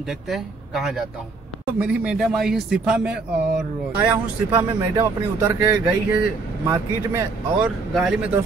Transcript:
देखते हैं कहाँ जाता हूँ। तो मेरी मैडम आई है सिफा में और आया हूँ सिफा में। मैडम अपनी उतर के गई है मार्केट में और गाड़ी में।